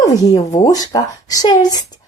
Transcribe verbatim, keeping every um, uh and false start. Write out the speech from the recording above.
Довгі вушка, шерсть.